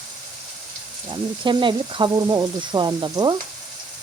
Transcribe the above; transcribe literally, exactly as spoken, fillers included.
Yani mükemmel bir kavurma oldu şu anda bu.